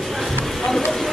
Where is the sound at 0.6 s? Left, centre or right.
Centre.